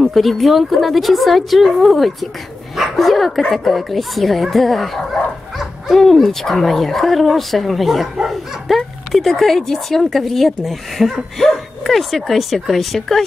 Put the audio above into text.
Ребенку надо чесать животик. Яка такая красивая, да. Умничка моя, хорошая моя. Да, ты такая девчонка вредная. Кася, Кася, Кася, Кася.